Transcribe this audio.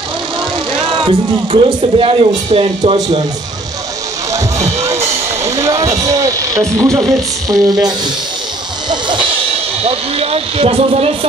Wir sind die größte Beerdigungsband Deutschlands. Das ist ein guter Witz, muss ich mir merken. Das ist unser letzter.